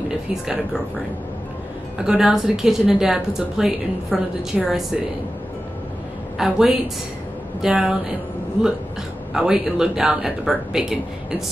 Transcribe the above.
Even if he's got a girlfriend. I go down to the kitchen and Dad puts a plate in front of the chair I sit in. I wait and look down at the burnt bacon and